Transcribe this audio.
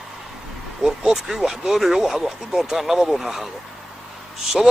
War qofkii wax doonayo waxaad wax ku doontaa nabadun ha ahaado.